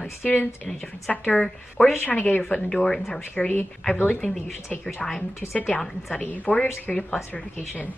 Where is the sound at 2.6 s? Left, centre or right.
Centre.